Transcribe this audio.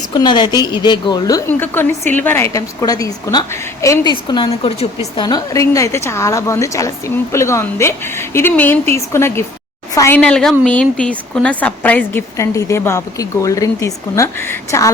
తీసుకున్నదైతే ఇదే గోల్డ్. ఇంకా కొన్ని సిల్వర్ ఐటమ్స్ కూడా తీసుకున్నా. ఏం తీసుకున్నాను కూడా చూపిస్తాను. రింగ్ అయితే చాలా బాగుంది, చాలా సింపుల్గా ఉంది. ఇది మేము తీసుకున్న గిఫ్ట్. ఫైనల్గా మేము తీసుకున్న సర్ప్రైజ్ గిఫ్ట్ అంటే ఇదే. బాబుకి గోల్డ్ రింగ్ తీసుకున్నా. చాలా.